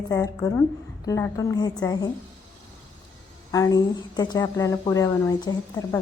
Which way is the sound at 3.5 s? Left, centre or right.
Centre.